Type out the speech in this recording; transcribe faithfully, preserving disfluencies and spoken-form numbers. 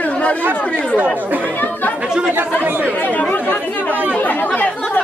Зареєстрував. А чого ви це зробили?